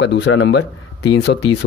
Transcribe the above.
दूसरा नंबर 330।